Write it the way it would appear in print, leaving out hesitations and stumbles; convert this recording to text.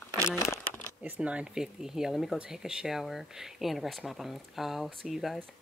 Good night. It's 9:50. Yeah, let me go take a shower and rest my bones. I'll see you guys.